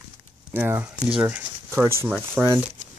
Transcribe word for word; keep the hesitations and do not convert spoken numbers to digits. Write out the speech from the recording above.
Now, these are cards for my friend.